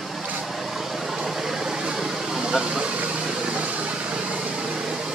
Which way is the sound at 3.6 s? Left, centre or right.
Right.